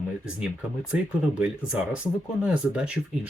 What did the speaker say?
Знімками цей корабель зараз виконує задачі в іншому.